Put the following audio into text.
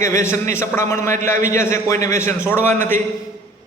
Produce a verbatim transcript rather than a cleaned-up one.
કે વ્યસનની સપડામણમાં એટલે આવી ગયા છે, કોઈને વ્યસન છોડવા નથી.